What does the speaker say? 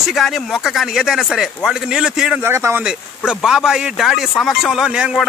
కానీ మొక్క కానీ ఏదైనా సరే వాళ్ళకి నీళ్లు తీయడం జరుగుతూ ఉంది. ఇప్పుడు బాబాయి డాడీ సమక్షంలో నేను కూడా.